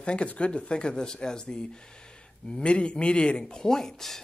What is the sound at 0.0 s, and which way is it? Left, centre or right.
Speech, left.